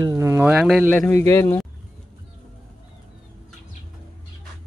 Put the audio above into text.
Ngồi ăn đi, lên thêm ghế nữa.